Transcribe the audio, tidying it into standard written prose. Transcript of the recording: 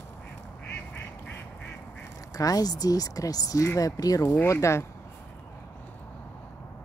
Какая здесь красивая природа.